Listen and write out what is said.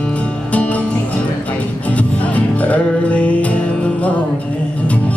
Early in the morning.